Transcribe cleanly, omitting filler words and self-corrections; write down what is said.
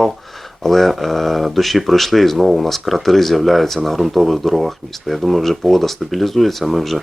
Але дощі пройшли, і знову у нас кратери з'являються на ґрунтових дорогах міста. Я думаю, вже погода стабілізується, ми вже